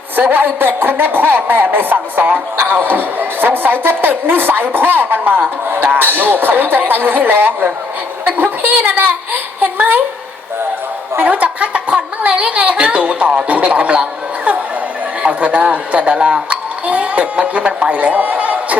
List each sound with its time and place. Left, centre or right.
0.2 s a woman's voice: right
11.3 s a woman's voice: right
15.2 s a child's voice: right